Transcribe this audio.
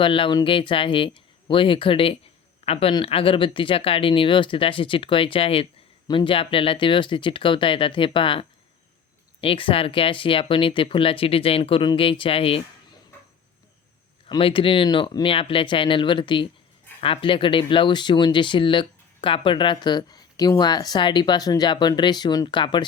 लावून घ्यायचं आहे व हे खडे आपण अगरबत्तीच्या काडीने व्यवस्थित असे चिटकवायचे आहेत, म्हणजे आपल्याला ते व्यवस्थित चिटकवता येतात. हे पहा, एकसारखे अशी आपण इथे फुलाची डिझाईन करून घ्यायची आहे. मैत्रिणींनो, मी आपल्या चॅनलवरती आपल्याकडे ब्लाऊज शिवून जे शिल्लक कापड राहतं किंवा साडीपासून जे आपण ड्रेस शिवून कापड.